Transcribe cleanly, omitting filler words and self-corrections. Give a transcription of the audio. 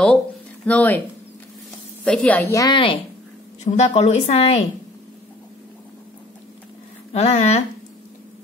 Rồi, vậy thì ở ý A này chúng ta có lỗi sai. Đó là